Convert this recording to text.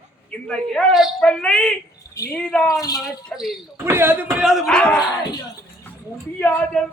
இந்த ஏழை பெண்ணை நீதான் மணக்க வேண்டும். முடியாது, முடியாது, முடியாது. முடியாது.